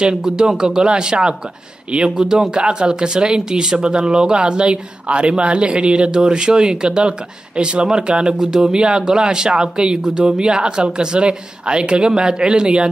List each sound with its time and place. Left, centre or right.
0.1 s speech: centre
2.5 s speech: right
8.4 s speech: centre
8.7 s speech: right